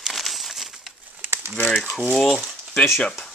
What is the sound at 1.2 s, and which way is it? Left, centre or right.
Crumpling, right.